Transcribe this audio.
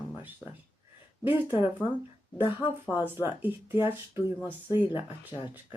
Başlar. Bir tarafın daha fazla ihtiyaç duymasıyla açığa çıkar.